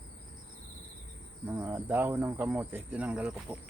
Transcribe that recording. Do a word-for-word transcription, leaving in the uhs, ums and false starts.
Mga dahon ng kamote, tinanggal ko po.